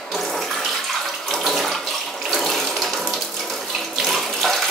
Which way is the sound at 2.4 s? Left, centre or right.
Centre.